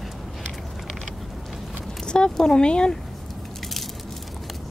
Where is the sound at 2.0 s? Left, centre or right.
Centre.